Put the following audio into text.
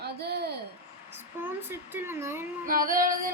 ಅದೇ. ಸ್ಪಾನ್ ಸಿಗ್ತಿಲ್ಲ ನಾನು. ಅದೇ ಹೇಳಿದೆ.